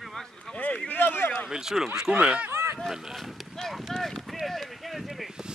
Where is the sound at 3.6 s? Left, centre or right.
Centre.